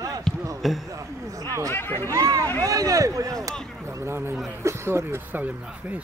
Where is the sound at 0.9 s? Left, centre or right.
Right.